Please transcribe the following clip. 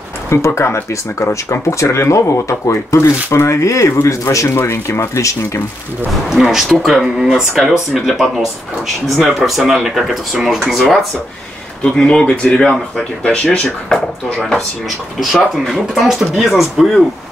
Ну, ПК написано, короче. Компьютер Lenovo вот такой. Выглядит поновее, выглядит вообще новеньким, отличненьким. Да. Ну, штука с колесами для подносов, короче. Не знаю профессионально, как это все может называться. Тут много деревянных таких дощечек. Тоже они все немножко подушатанные. Ну, потому что бизнес был.